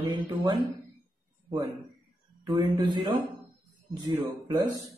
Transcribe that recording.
Into 1 1, 2 into 0 0 plus.